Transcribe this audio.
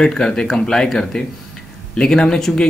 करते, कंप्लाई करते, लेकिन हमने चूंकि।